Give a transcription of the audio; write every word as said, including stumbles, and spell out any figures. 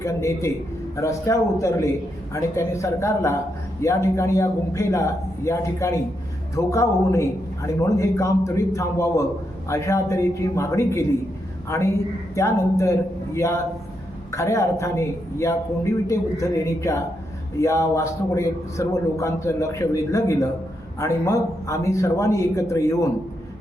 नेते रस्त्यावर उतरले आणि त्यांनी सरकारला या ठिकाणी या गुंफेला या ठिकाणी धोका होऊ नये आणि म्हणून हे काम त्वरित थांबवावं अशा तऱ्हेची मागणी केली. आणि त्यानंतर या खऱ्या अर्थाने या कोंडिविटे बुद्ध लेणीच्या या वास्तूकडे सर्व लोकांचं लक्ष वेधलं गेलं आणि मग आम्ही सर्वांनी एकत्र येऊन.